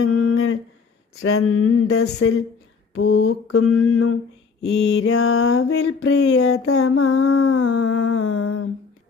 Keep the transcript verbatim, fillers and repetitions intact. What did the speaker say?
ഛന്ദസിൽ പൂക്കുന്നു ഈ രാവിൽ പ്രിയതമാ.